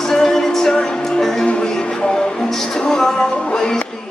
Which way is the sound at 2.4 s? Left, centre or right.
Centre.